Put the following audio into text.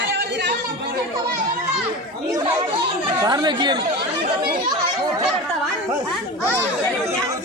సార్లే.